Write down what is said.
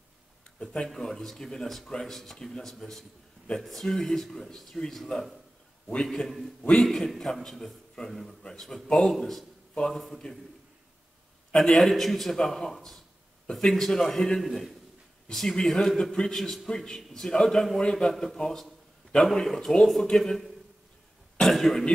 But thank God He's given us grace, He's given us mercy, that through His grace, through His love, we can come to the throne room of grace with boldness. Father, forgive me. And the attitudes of our hearts, the things that are hidden there. You see, we heard the preachers preach and said, oh, don't worry about the past. Don't worry, it's all forgiven. You're a new